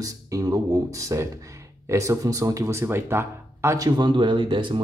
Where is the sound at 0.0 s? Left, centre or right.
Right.